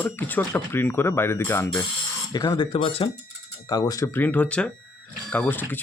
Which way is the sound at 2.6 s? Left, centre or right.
Left.